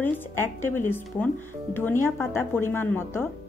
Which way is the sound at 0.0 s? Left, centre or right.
Centre.